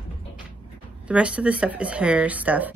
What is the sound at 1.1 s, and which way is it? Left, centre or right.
A woman's voice, centre.